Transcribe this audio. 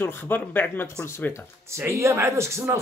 الخبر من بعد ما دخل للسبيطار. 9 أيام عاد باش كسبنا.